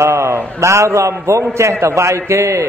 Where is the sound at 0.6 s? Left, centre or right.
Right.